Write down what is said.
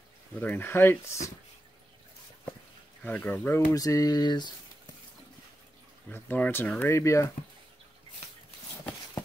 Wuthering Heights. How to Grow Roses. With Lawrence in Arabia.